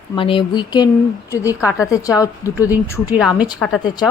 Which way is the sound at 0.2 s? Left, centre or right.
Centre.